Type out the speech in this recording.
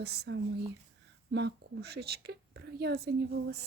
До самої макушечки пров'язані волоси.